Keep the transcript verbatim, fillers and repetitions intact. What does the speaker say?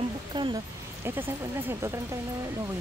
Buscando. Este se encuentra en ciento treinta y nueve noventa.